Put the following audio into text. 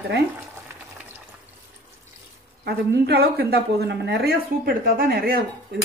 அது மூன்று அளவுக்கு இருந்தால் போதும். நம்ம நிறைய சூப் எடுத்தால் தான் நிறைய இது.